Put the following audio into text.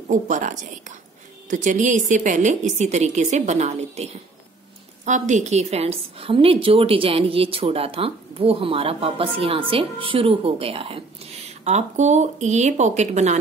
ऊपर आ जाएगा। तो चलिए इसे पहले इसी तरीके से बना लेते हैं। अब देखिए फ्रेंड्स, हमने जो डिजाइन ये छोड़ा था वो हमारा वापस यहाँ से शुरू हो गया है। आपको ये पॉकेट बनाने